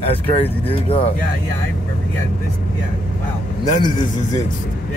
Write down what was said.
That's crazy, dude. Huh? Yeah, I remember. Yeah, this, yeah, wow. None of this is it.